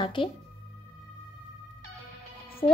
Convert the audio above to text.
के।